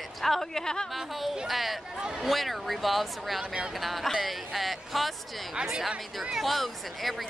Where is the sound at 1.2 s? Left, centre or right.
Centre.